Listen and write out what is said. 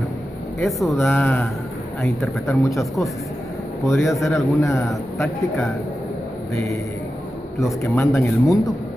Eso da a interpretar muchas cosas. Podría ser alguna táctica de los que mandan el mundo.